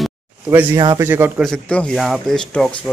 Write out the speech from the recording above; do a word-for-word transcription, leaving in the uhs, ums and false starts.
तो गाइस यहाँ पे चेकआउट कर सकते हो, यहाँ पे स्टॉक्स।